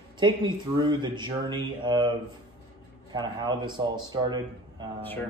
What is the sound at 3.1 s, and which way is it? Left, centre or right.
Speech, centre.